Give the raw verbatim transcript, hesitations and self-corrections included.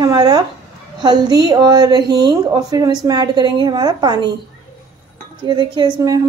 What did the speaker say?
हमारा हल्दी और हींग, और फिर हम इसमें ऐड करेंगे हमारा पानी। तो ये देखिए इसमें हम।